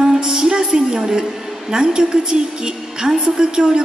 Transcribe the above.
しらせによる南極地域観測協力。